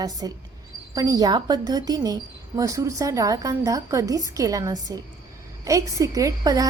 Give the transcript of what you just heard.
असेल, पण या पद्धतीने मसूरचा डाळ कांदा कधीच केला नसेल. एक सिक्रेट पदार्थ.